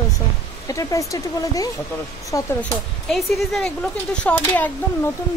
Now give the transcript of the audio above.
এটার প্রাইসটা একটু বলে দিই, 1700। এই সিরিজের এগুলো কিন্তু সবই একদম নতুন।